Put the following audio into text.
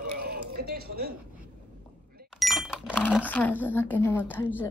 サイズだけでも足りず。